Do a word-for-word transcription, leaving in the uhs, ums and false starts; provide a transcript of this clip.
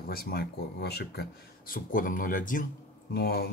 Восьмая ошибка с субкодом ноль один, но